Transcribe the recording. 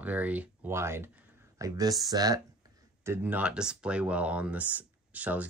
Very wide. Like this set did not display well on this shelves.